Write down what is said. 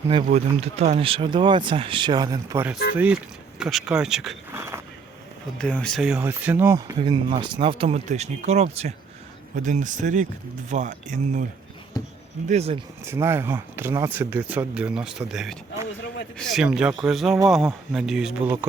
Не будемо детальніше вдаватися. Ще один поряд стоїть кашкайчик. Подивимося його ціну. Він у нас на автоматичній коробці. 11 рік, 2,0 дизель. Ціна його 13 999. Всім дякую за увагу. Надіюсь, було.